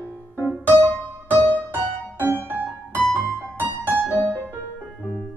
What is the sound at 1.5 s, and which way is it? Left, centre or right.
Music, right.